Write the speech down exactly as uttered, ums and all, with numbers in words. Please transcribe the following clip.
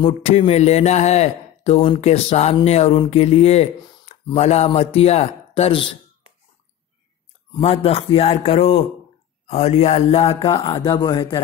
मुट्ठी में लेना है तो उनके सामने और उनके लिए मलामतिया तर्ज मत अख्तियार करो। औलिया अल्लाह का अदब व एहतराम।